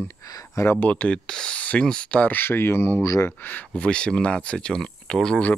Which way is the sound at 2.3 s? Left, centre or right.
Left.